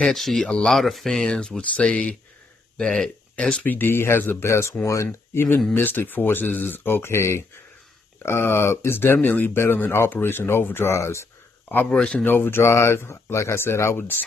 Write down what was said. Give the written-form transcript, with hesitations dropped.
Catchy, a lot of fans would say that SPD has the best one. Even Mystic Forces is okay. It's definitely better than Operation Overdrive's. Operation Overdrive, like I said, I would